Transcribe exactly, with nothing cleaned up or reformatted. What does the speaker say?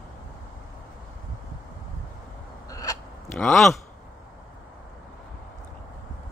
Ah.